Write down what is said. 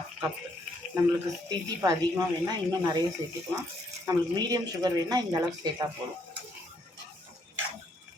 Cup. நம்மளுக்கு தித்திப்பு அதிகமாக வேணால் இன்னும் நிறைய சேர்த்துக்கலாம். நம்மளுக்கு மீடியம் சுகர் வேணால் இந்த அளவுக்கு சேர்த்தா போதும்.